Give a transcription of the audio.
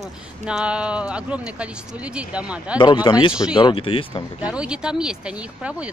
На огромное количество людей дома, да? Дороги там есть хоть? Дороги-то есть там какие-то? Дороги там есть, они их проводят.